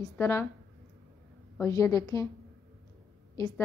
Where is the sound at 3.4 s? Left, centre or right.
Centre.